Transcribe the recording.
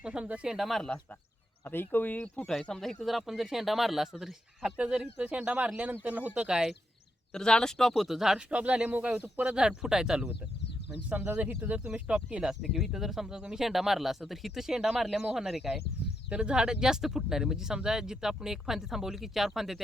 पण समजा शेंडा मारला असता, आता ही कवळी फूट आहे, समजा इथं जर आपण जर शेंडा मारला असता तर आता जर इथं शेंडा मारल्यानंतर होतं काय, तर झाड स्टॉप होतं. झाड स्टॉप झाल्यामुळे काय होतं, परत झाड फुटाय चालू होतं. म्हणजे समजा जर इथं जर तुम्ही स्टॉप केलं असतं किंवा इथं जर समजा तुम्ही शेंडा मारला असता तर इथं शेंडा मारल्यामुळे होणार आहे काय, तर झाड जास्त फुटणार आहे. म्हणजे समजा जिथं आपण एक फांदी थांबवली की चार फांद्या.